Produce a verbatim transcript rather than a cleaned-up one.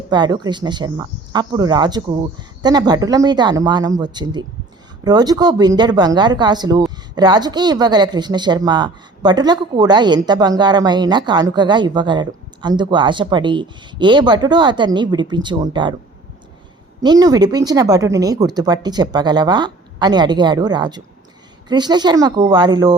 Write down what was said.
చెప్పాడు కృష్ణశర్మ. అప్పుడు రాజుకు తన భటుల మీద అనుమానం వచ్చింది. రోజుకో బిందెడు బంగారు కాసులు రాజుకే ఇవ్వగల కృష్ణశర్మ భటులకు కూడా ఎంత బంగారమైనా కానుకగా ఇవ్వగలడు. అందుకు ఆశపడి ఏ భటుడో అతన్ని విడిపించి ఉంటాడు. నిన్ను విడిపించిన భటుడిని గుర్తుపట్టి చెప్పగలవా అని అడిగాడు రాజు. కృష్ణశర్మకు వారిలో